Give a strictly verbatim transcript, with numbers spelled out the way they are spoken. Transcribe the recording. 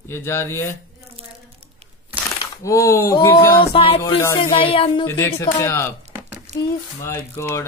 ये जा रही है। ओ फिर से अंश ने एक और डाल दिए। ये देख सकते हैं आप, my God.